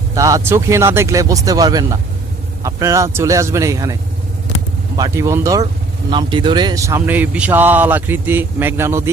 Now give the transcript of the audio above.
তা চোখে না দেখলে বুঝতে পারবেন না। আপনারা চলে আসবেন এইখানে ভাটিবন্দর নামটি ধরে সামনে বিশাল আকৃতি মেঘনা নদী।